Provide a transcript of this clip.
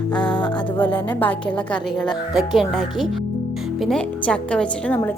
അതുപോലെ തന്നെ ബാക്കിയുള്ള കറികൾ ഇതൊക്കെ ഉണ്ടാക്കി. പിന്നെ ചക്ക വെച്ചിട്ട് നമ്മൾ